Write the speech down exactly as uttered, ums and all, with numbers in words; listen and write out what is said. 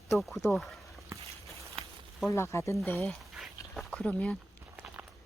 도 구 도 올라가던데 그러면.